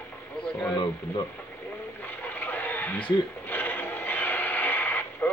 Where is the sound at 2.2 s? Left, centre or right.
Left.